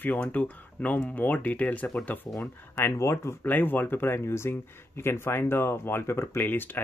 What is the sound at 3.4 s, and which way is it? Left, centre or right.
Speech, left.